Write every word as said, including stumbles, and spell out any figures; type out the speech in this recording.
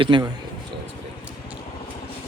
कितने को है?